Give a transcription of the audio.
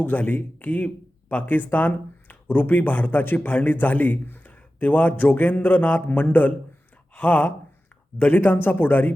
झाली की पाकिस्तान रूपी भारताची फाळणी झाली तेव्हा जोगेंद्रनाथ मंडल हा दलितांचा पुढारी.